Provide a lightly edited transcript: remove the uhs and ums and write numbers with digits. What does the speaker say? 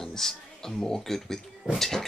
Are more good with tech.